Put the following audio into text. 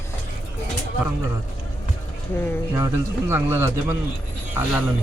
चांगलं राहतं. या हॉटेलचं पण चांगलं राहते, पण आज आलं नाही.